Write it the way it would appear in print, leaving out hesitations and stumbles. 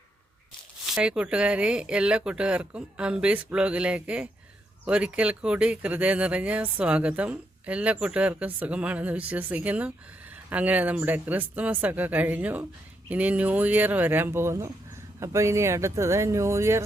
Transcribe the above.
Hi കൂട്ടുകാരെ, എല്ലാ കൂട്ടുകാർക്കും അമ്പീസ് ബ്ലോഗിലേക്ക് ഒരിക്കൽ കൂടി ഹൃദയം നിറഞ്ഞ സ്വാഗതം. എല്ലാ കൂട്ടുകാർക്കും സുഖമാണെന്ന് വിശ്വസിക്കുന്നു. അങ്ങനെ നമ്മുടെ ക്രിസ്മസ് ഒക്കെ കഴിഞ്ഞു. ഇനി ന്യൂ ഇയർ വരാൻ പോകുന്നു. അപ്പോൾ ഇനി അടുത്തത് ന്യൂ ഇയർ.